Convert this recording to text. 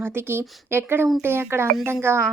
అతికి ఎక్కడ ఉంటే అక్కడ అందంగా.